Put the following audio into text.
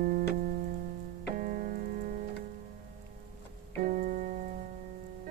(no speech)